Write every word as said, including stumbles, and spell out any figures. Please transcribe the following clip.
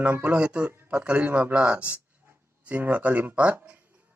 enam puluh itu empat kali lima belas. Sini kali empat.